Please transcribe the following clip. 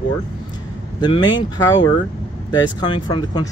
The main power that is coming from the control.